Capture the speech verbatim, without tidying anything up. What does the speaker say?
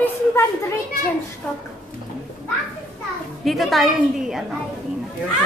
Wir sind beim dritten Stock. Dito tayo, hindi ano.